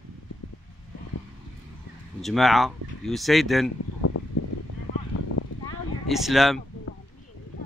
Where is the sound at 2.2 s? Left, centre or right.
Centre.